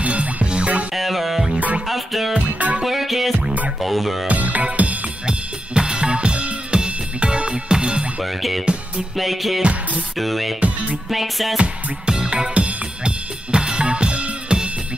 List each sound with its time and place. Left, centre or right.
0.0 s music: right
0.9 s music: centre
2.3 s music: right
2.8 s music: centre
4.3 s music: right
5.8 s music: right
8.2 s music: centre
9.6 s music: right
10.1 s speech: centre
10.6 s music: right
11.1 s music: centre
12.1 s music: centre
12.5 s music: right
13.5 s drum kit: right